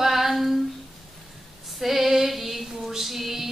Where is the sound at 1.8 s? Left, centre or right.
Centre.